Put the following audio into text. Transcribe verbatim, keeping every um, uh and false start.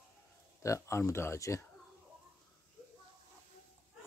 Da armut ağacı.